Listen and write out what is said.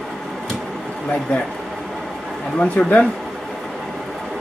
like that. And once you're done,